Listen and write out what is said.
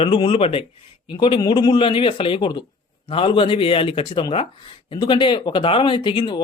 2 ముళ్ళు పడ్డాయి. ఇంకోటి 3 ముళ్ళు అనేవి అసలు వేయకూడదు, 4 అనేవి వేయాలి ఖచ్చితంగా. ఎందుకంటే ఒక దారం అనేది తెగింది.